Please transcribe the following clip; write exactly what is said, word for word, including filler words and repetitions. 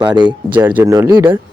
পারে, যার জন্য লিডার।